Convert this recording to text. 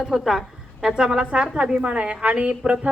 होता, याचा मला सार्थ अभिमान आहे. आणि प्रथम.